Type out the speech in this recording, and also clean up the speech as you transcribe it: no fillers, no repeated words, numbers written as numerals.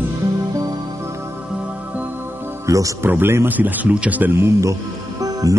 Los problemas y las luchas del mundo no